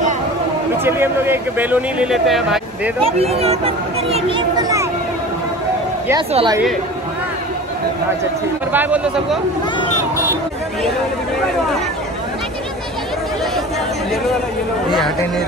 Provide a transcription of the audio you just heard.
तो चलिए हम लोग एक बैलून ही ले लेते हैं भाई, दे दो। गैस वाला ये। अच्छा ठीक, और बाय बोल दो सबको। येलो वाला, येलो। ये हटे नहीं।